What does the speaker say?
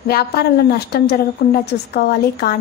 వ్యాపారంలో నష్టం జరగకుండా చూసుకోవాలి.